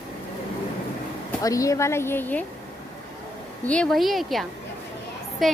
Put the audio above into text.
और ये वाला, ये वही है क्या? सेम.